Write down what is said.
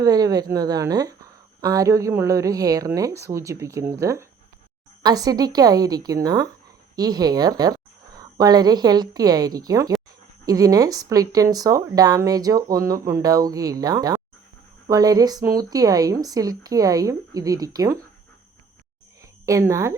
വരെ വരുന്നതാണ് ആരോഗ്യമുള്ള ഒരു ഹെയറിനെ സൂചിപ്പിക്കുന്നത്. അസിഡിക്കായിരിക്കുന്ന ഈ ഹെയർ വളരെ ഹെൽത്തി ആയിരിക്കും. ഇതിന് സ്പ്ലിറ്റൻസോ ഡാമേജോ ഒന്നും ഉണ്ടാവുകയില്ല. വളരെ സ്മൂത്തിയായും സിൽക്കിയായും ഇതിരിക്കും. എന്നാൽ